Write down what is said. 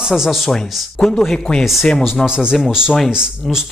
Ações. Quando reconhecemos nossas emoções, nos